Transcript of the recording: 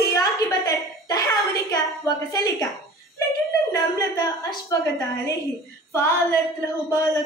عاقبة تهاونك وكسلك. لكن النملة أشفقت عليه فقالت له.